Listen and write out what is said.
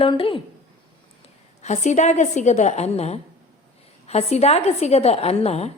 ಕೇಳೋಣ್ರಿ. ಹಸಿದಾಗ ಸಿಗದ ಅನ್ನ, ಹಸಿದಾಗ ಸಿಗದ ಅನ್ನ.